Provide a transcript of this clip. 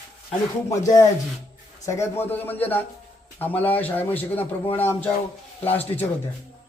आणि खूप मजा यायची. सगळ्यात महत्त्वाचं म्हणजे ना, आम्हाला शाळेमध्ये शिकवताना प्रभू मॅडम आमच्या क्लास टीचर होत्या.